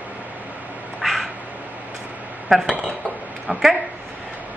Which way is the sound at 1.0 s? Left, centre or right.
Centre.